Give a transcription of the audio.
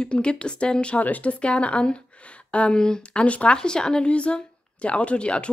Typen gibt es denn? Schaut euch das gerne an. Eine sprachliche Analyse. Der Autor, die Autorin.